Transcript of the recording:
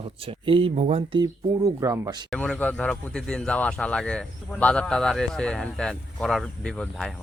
হচ্ছে। এই ভোগান্তি পুরো গ্রামবাসী। মনে কর ধরো প্রতিদিন যাওয়া আসা লাগে, বাজার টাজার এসে হ্যান ত্যান করার বিপদ ভাই।